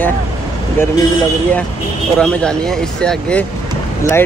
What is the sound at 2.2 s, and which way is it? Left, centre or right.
Speech, centre.